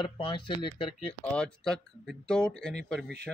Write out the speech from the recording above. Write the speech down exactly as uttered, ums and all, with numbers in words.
पाँच से लेकर के आज तक without any permission.